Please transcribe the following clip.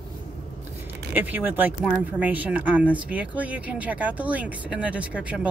If you would like more information on this vehicle, you can check out the links in the description below.